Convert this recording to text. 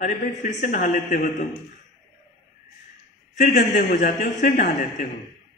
अरे भाई फिर से नहा लेते हो तुम, फिर गंदे हो जाते हो, फिर नहा लेते हो।